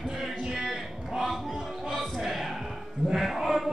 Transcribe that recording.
Türkiye Mahmut Özkaya. Ve.